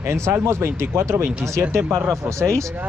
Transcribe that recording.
En Salmos 24-27, párrafo 6,